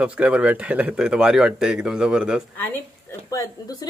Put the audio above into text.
Subscriber भेटायला येतोय तर भारी वाटतंय एकदम जबरदस्त. आणि दुसरी.